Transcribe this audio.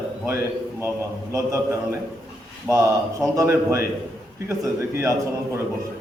ভয়ে বা লজ্জার কারণে বা সন্তানের ভয়ে, ঠিক আছে, যে কি আচরণ করে বসে।